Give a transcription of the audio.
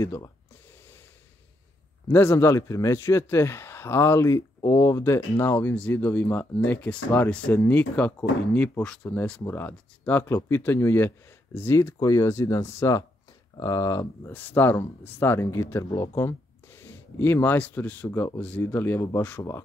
Zidova. Ne znam da li primećujete, ali ovde na ovim zidovima neke stvari se nikako i nipošto ne smu raditi. Dakle, u pitanju je zid koji je ozidan sa starim giter blokom i majstori su ga ozidali evo baš ovako.